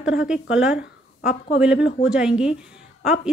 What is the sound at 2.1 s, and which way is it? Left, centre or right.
Speech, centre.